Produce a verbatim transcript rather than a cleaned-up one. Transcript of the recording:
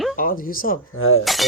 আজ হিসাব? হ্যাঁ।